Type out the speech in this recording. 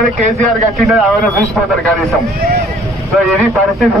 కేసీఆర్ కట్టిండని అవన్నీ చూసిపోతారు కనీసం. సో ఇది పరిస్థితి.